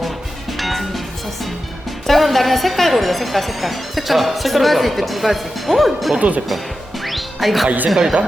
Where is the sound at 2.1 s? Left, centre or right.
Centre.